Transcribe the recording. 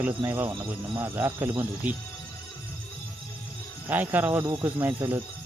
चलत नाही भावांना बहिणींनो, माझं अक्कल बंद होती. काय करावं, डोकंच नाही चालत.